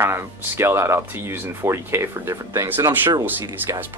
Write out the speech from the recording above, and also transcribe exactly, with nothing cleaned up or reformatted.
Kind of scale that up to using forty K for different things. And I'm sure we'll see these guys.